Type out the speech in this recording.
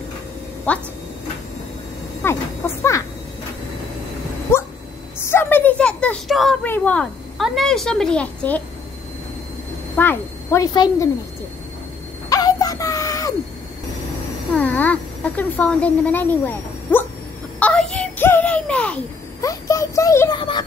What? Wait, what's that? What? Somebody's ate the strawberry one! I know somebody ate it. Wait, what if Enderman ate it? Enderman! Ah, I couldn't find Enderman anywhere. What? Are you kidding me? Who keeps eating all my